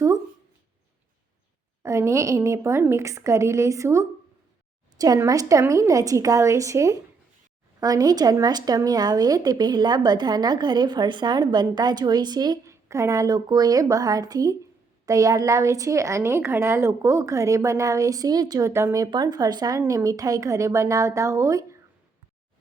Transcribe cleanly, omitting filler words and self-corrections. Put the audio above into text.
અને એને પણ મિક્સ કરી લઈશું. જન્માષ્ટમી નજીક આવે છે અને જન્માષ્ટમી આવે તે પહેલાં બધાના ઘરે ફરસાણ બનતા જ હોય છે. ઘણા લોકો એ બહારથી તૈયાર લાવે છે અને ઘણા લોકો ઘરે બનાવે છે. જો તમે પણ ફરસાણ ને મીઠાઈ ઘરે બનાવતા હોય.